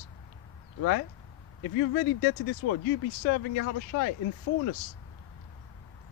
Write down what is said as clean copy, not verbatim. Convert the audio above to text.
Right? If you're really dead to this world, you'd be serving Yahawashi in fullness.